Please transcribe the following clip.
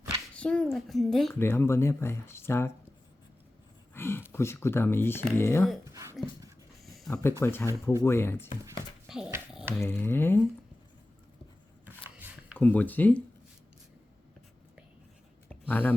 쉬운 것 같은데? 그래, 한번 해봐요. 시작. 99 다음에 20이에요? 앞에 걸 잘 보고 해야지. 100. 네. 그건 뭐지? 말하면.